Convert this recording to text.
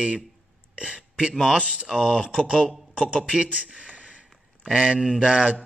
Peat moss or cocopeat, and